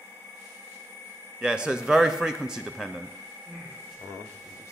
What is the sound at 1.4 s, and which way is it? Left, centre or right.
A man's voice, centre.